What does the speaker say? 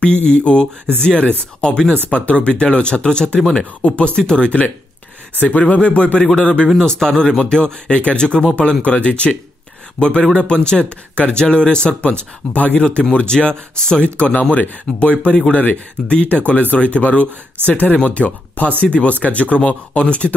PEO GRS Abinash Patra, ବିଦ୍ୟାଳୟ ଛାତ୍ରଛାତ୍ରୀମାନେ ଉପସ୍ଥିତ ରହିଥିଲେ। ସେହିପରି ଭାବେ ବୈପାରିଗୁଡ଼ାର ବିଭିନ୍ନ ସ୍ଥାନରେ ମଧ୍ୟ ଏହି କାର୍ଯ୍ୟକ୍ରମ ପାଳନ କରାଯାଇଛି। ବୈପାରିଗୁଡ଼ା ପଞ୍ଚାୟତ କାର୍ଯ୍ୟାଳୟରେ ସରପଞ୍ଚ ଭାଗୀରଥୀ ମୁର୍ଜିଆ ଶହୀଦଙ୍କ ନାମରେ ବୈପାରିଗୁଡ଼ାରେ 2ଟା କଲେଜ ରହିଥିବାରୁ ସେଠାରେ ମଧ୍ୟ ଫାଶୀ ଦିବସ କାର୍ଯ୍ୟକ୍ରମ ଅନୁଷ୍ଠିତ।